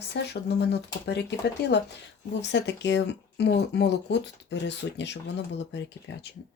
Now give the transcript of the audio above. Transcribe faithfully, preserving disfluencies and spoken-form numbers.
Все ж одну минутку перекипятила, бо все-таки молоко тут присутнє, щоб воно було перекип'ячене.